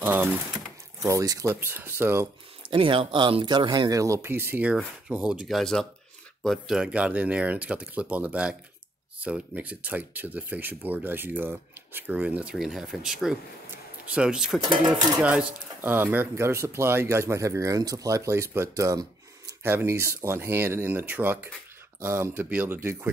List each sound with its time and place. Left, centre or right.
0.0 s speech: right
1.0 s speech: right
1.5 s speech: right
2.7 s speech: right
3.9 s speech: right
4.3 s speech: right
4.6 s speech: centre
5.5 s speech: centre
6.8 s speech: centre
12.5 s speech: centre
14.6 s speech: right
15.2 s speech: centre
15.9 s speech: right
19.6 s speech: right